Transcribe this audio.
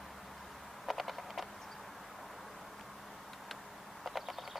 (no speech)